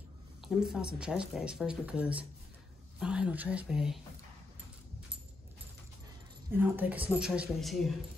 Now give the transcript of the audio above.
Let me find some trash bags first because I don't have no trash bag. And I don't think it's no trash bags here.